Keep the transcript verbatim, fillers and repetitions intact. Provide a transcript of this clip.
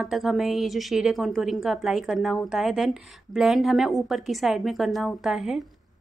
तक हमें ये जो शेड है कॉन्टूरिंग का अप्लाई करना होता है। Then blend हमें ऊपर की साइड में करना होता है।